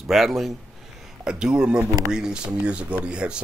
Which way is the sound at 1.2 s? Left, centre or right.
Centre.